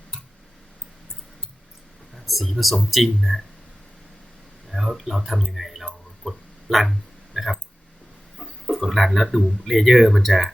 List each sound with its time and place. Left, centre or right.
2.1 s speech: centre
4.7 s speech: centre
6.3 s speech: centre
6.7 s speech: centre
7.3 s a sound: centre
8.6 s speech: centre
9.8 s speech: centre